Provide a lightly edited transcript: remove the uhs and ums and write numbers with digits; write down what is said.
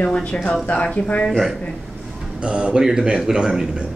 Don't want your help, the occupiers? Right. Okay. What are your demands? We don't have any demands.